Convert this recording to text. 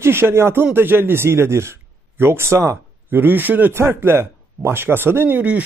Şeriatın tecellisiyleydir. Yoksa yürüyüşünü terkle başkasının yürüyüşü.